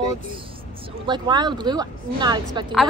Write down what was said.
Like wild blue, not expecting that. I